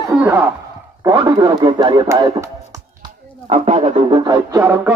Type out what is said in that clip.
सीधा बाउंड्री की तरफ गेंद जा रही है शायद। अंपायर का डिसीजन शायद 4 रन का।